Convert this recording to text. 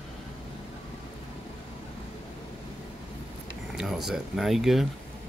Oh, is that Naiga?